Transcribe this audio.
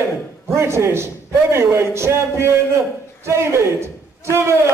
British Heavyweight Champion, David Deville.